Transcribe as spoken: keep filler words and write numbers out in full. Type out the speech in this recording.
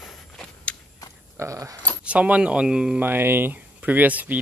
Uh, someone on my previous video.